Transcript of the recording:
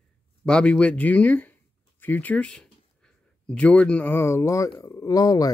Bobby Witt Jr., Futures. Jordan Lawlar.